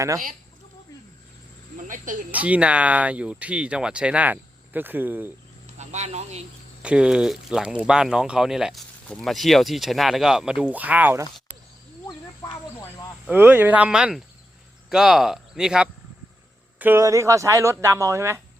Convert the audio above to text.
เนาะ มันไม่ตื่นเนาะ ที่นาอยู่ที่จังหวัดชัยนาทก็คือ หลังบ้านน้องเอง คือหลังหมู่บ้านน้องเขานี่แหละ ผมมาเที่ยวที่ชัยนาทแล้วก็มาดูข้าวนะ เอออย่าไปทำมัน ก็นี่ครับ คืออันนี้เขาใช้รถดำเอาใช่ไหม